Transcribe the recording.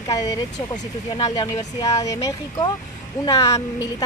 De Derecho Constitucional de la Universidad de México, una militante.